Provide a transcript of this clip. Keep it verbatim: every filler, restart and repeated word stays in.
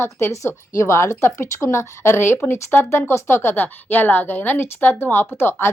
నాకు తెలుసు. ఇవాళ తప్పించుకున్నా రేపు నిశ్చితార్థానికి వస్తావు కదా, ఎలాగైనా నిశ్చితార్థం ఆపుతావు.